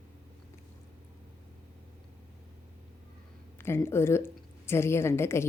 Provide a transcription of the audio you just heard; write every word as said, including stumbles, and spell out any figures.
ഒരു ചെറിയ തണ്ട് കരി.